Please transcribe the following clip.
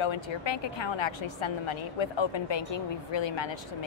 Go into your bank account and actually send the money. With open banking, we've really managed to make